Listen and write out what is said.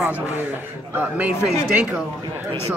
Over here. Main phase Denko. And so.